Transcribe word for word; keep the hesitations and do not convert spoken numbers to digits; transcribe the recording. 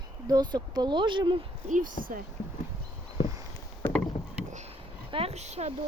Досок положимо і все. Перша.